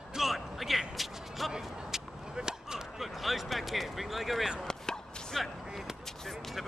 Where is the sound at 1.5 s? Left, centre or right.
Centre.